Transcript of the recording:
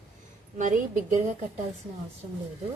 మరీ బిగ్గరగా కట్టాల్సిన అవసరం లేదు.